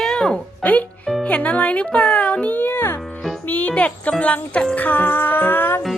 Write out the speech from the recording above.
วเอ้ย เห็นอะไรหรือเปล่าเนี่ย มีเด็กกำลังจะคลาน